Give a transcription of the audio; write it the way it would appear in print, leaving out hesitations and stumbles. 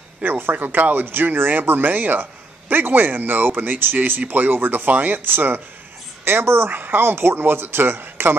Here with Franklin College junior Amber May. A big win to open HCAC play over Defiance. Amber, how important was it to come